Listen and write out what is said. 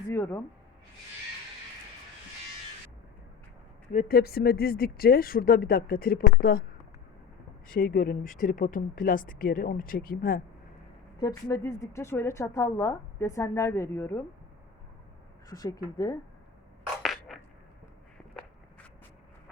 Diziyorum. Ve tepsime dizdikçe şurada bir dakika tripodda şey görünmüş. Tripodun plastik yeri, onu çekeyim. He. Tepsime dizdikçe şöyle çatalla desenler veriyorum. Şu şekilde.